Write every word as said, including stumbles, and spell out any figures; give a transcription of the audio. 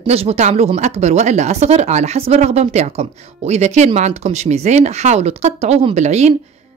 تنجموا تعملوهم أكبر والا أصغر على حسب الرغبة متاعكم، وإذا كان ما عندكمش ميزان حاولوا تقطعوهم بالعين.